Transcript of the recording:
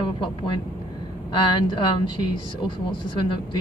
Plot point, and she's also wants to swim the